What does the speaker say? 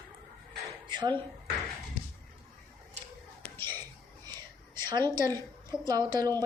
พวกเราจะลงไป